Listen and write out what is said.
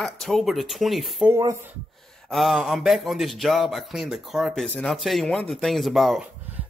October the 24th. I'm back on this job. I cleaned the carpets, and I'll tell you one of the things about